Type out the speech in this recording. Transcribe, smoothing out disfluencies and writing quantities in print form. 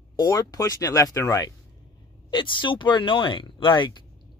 or pushing it left and right. It's super annoying. Like,